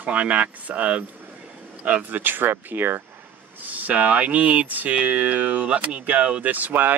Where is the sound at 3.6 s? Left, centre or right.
Right.